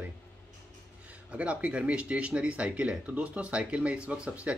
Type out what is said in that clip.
अगर आपके घर में स्टेशनरी साइकिल है तो दोस्तों साइकिल में इस वक्त सबसे